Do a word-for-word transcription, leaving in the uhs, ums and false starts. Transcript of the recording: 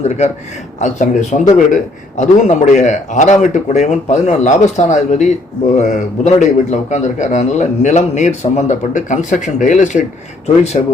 இருக்கார். அது தன்னுடைய சொந்த வீடு. அதுவும் நம்முடைய ஆறாம் வீட்டுக்குடையவன் பதினொன்று லாபஸ்தானாதிபதி புதனுடைய வீட்டில் உட்கார்ந்துருக்கார். அதனால நிலம், நீர் சம்பந்தப்பட்டு construction, real estate தொழில் செய்பவர்.